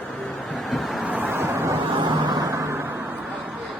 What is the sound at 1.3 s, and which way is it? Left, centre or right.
Vehicle, right.